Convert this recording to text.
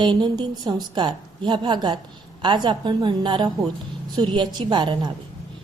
दैनंदिन संस्कार ह्या भागात आज आपण म्हणणार आहोत सूर्याची 12 नावे.